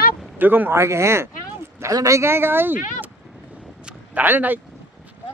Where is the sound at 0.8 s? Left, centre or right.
Right.